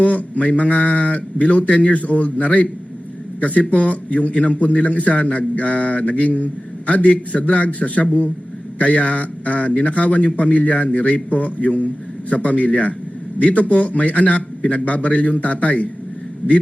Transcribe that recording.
May mga below 10 years old na rape. Kasi po, yung inampun nilang isa naging addict sa drugs, sa shabu, kaya ninakawan yung pamilya, ni-rape po yung sa pamilya. Dito po, may anak, pinagbabaril yung tatay.